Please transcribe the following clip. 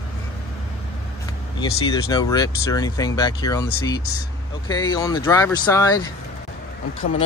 You can see there's no rips or anything back here on the seats. Okay, on the driver's side, I'm coming